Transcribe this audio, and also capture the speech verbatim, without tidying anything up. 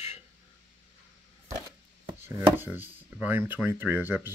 So yeah, it says volume twenty-three is episode.